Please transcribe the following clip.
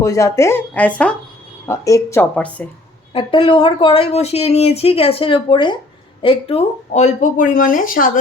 हो जाते हैं ऐसा एक चॉपर से। একটা লোহার কড়াই বসিয়ে নিয়েছি গ্যাসের ওপরে, একটু অল্প পরিমাণে সাদা।